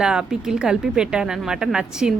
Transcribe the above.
Pickle కలిపి పెట్టాను అనమాట. నచ్చింది.